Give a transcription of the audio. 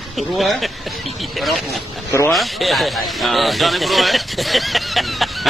ព្រោះហ៎ ព្រោះហ៎ អចុះនេះព្រោះហ៎?